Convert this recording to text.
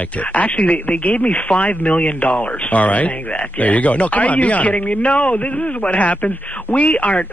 Actually, they gave me $5 million. All right. Saying that. There you go. No, come on, Are you kidding me? No, this is what happens. We aren't.